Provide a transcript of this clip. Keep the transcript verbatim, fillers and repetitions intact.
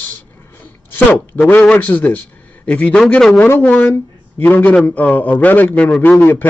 So, the way it works is this. If you don't get a one oh one, you don't get a, a, a relic, memorabilia,